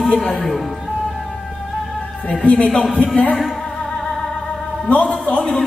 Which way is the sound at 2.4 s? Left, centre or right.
Left.